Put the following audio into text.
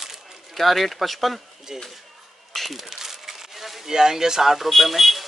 क्या रेट? 55? जी। ठीक है। ये आएंगे 60 रुपये में।